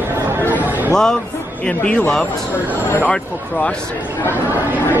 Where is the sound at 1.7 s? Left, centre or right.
Centre.